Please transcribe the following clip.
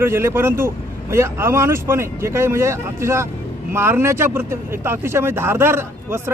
झेले, परंतु म्हणजे अमानुषपणे जे काही म्हणजे अतिशय मारण्याच्या एक अतिशय म्हणजे धारदार वस्त्र.